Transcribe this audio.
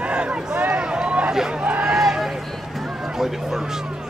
Yeah. Played it first.